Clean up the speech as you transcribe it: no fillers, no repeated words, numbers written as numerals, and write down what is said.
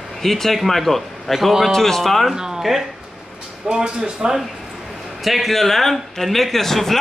He take my goat. I go over to his farm, no. Okay? Go over to his farm, take the lamb and make the souvlaki.